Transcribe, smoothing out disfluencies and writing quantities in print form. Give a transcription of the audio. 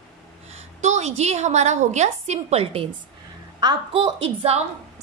तो ये हमारा हो गया सिंपल टेंस। आपको एग्जाम।